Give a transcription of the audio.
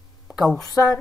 Causar.